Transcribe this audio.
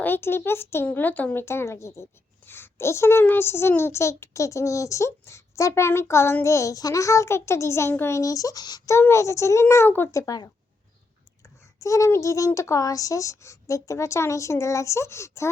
ওই ক্লিপের স্টিংগুলো তোমরা টানা লাগিয়ে দিবে। তো এখানে আমি হচ্ছে যে নিচে একটু কেটে নিয়েছি, তারপর আমি কলম দিয়ে এখানে হালকা একটা ডিজাইন করে নিয়েছি। তোমরা এটা চাইলে নাও করতে পারো। তো এখানে আমি ডিজাইনটা করা শেষ, দেখতে পাচ্ছ অনেক সুন্দর লাগছে। তো।